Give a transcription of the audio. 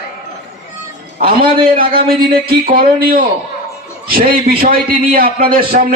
আমাদের আগামী দিনে কি করণীয় সেই বিষয়টি নিয়ে আপনাদের সামনে।